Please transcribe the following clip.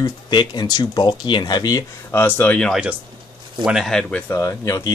Thick and too bulky and heavy. So, you know, I just went ahead with, you know,